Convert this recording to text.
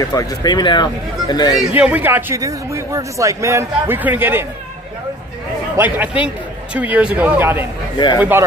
A fuck. Just pay me now, and then. Yeah, we got you, dude. We were just like, man, we couldn't get in. Like, I think 2 years ago we got in. Yeah. And we bought our.